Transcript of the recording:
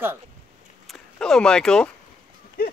Hello, Michael.